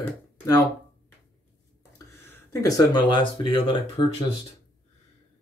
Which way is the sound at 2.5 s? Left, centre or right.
Centre.